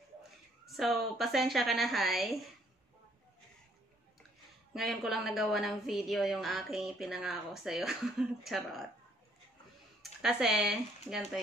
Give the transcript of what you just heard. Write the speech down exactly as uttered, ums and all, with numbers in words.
So, pasensya ka na, hi. Ngayon ko lang nagawa ng video yung aking pinangako sa'yo. Charot. Kasi, ganito.